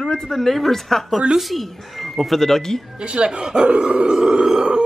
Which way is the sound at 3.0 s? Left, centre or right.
Right.